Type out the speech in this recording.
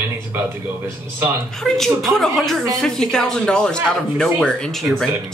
And he's about to go visit his son. How did you put $150,000 out of nowhere into your bank?